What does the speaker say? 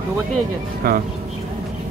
दो बत्ती है क्या? हाँ।